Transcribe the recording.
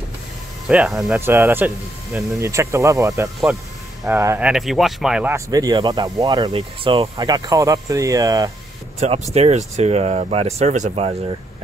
So yeah, and that's it. And then you check the level at that plug. And if you watched my last video about that water leak, so I got called up to the to upstairs to by the service advisor.